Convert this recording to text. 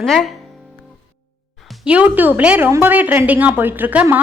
யூடியூப்லேயே ரொம்பவே ட்ரெண்டிங்காக போயிட்டுருக்க.